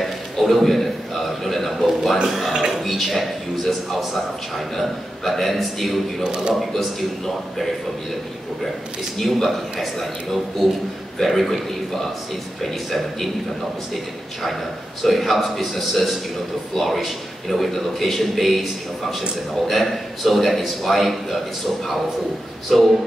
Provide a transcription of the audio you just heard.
Although we are the number one WeChat users outside of China, but then still, a lot of people still not very familiar with eProgram. It's new, but it has like, boomed very quickly since 2017, if I'm not mistaken, in China. So it helps businesses, to flourish, with the location-based, functions and all that. So that is why it's so powerful. So.